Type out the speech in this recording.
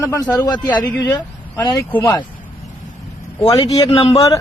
પણ શરૂઆતથી આવી ગયું છે અને એની ખુમાસ ક્વોલિટી એક નંબર.